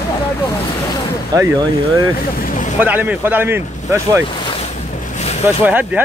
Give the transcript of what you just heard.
أيوه أيوه، خد على اليمين، خد على اليمين، شوي شوي شوي شوي، هدي.